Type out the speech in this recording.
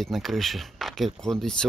На крыше. Кондиционер.